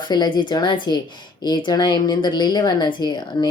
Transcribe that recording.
બાફેલા જે ચણા છે એ ચણા એમની અંદર લઈ લેવાના છે અને.